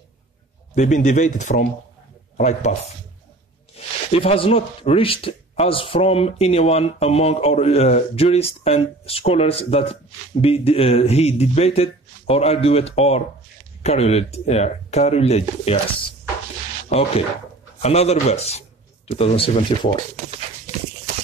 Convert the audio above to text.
They've been deviated from right path. If has not reached us from anyone among our jurists and scholars that he debated or argued or quarreled, yes. Okay, another verse, 2074.